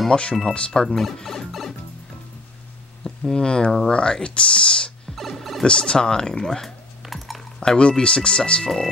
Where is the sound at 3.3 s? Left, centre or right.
Left.